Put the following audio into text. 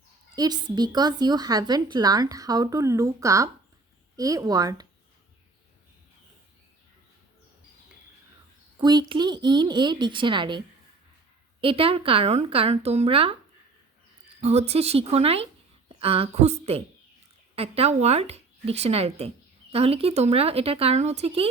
It's because you haven't learned how to look up a word quickly in a dictionary. এটার কারণ তোমরা হচ্ছে শিখো নাই খুঁজতে একটা ওয়ার্ড ডিকশনারিতে। তাহলে কি তোমরা, এটার কারণ হচ্ছে কি?